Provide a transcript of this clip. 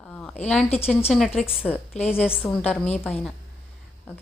ఇలాంటి చిన్న చిన్న ట్రిక్స్ ప్లే చేస్తూ ఉంటారు మీ పైన. ఓకే.